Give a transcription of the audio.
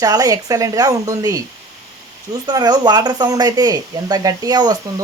చాలా ఎక్సలెంట్గా ఉంటుంది. చూస్తున్నారు కదా, వాటర్ సౌండ్ అయితే ఎంత గట్టిగా వస్తుందో.